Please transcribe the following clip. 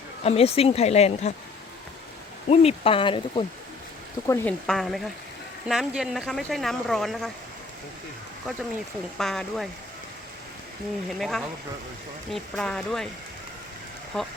Amazing Thailand ค่ะ อุ้ยมีปลาด้วยทุกคน ทุกคนเห็นปลาไหมคะ น้ำเย็นนะคะ ไม่ใช่น้ำร้อนนะคะ ก็จะมีฝูงปลาด้วย นี่เห็นไหมคะ มีปลาด้วย เพราะ